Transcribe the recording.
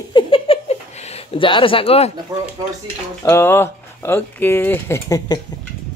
Diyan sa ko. Na floor C, floor C. Oo. Okay.